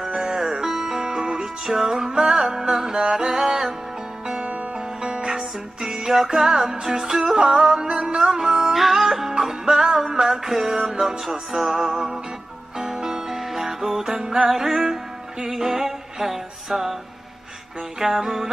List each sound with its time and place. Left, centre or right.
0.1 s music: right
0.4 s music: centre
3.0 s music: right
5.0 s music: right; by 16.9 s centre
17.9 s music: centre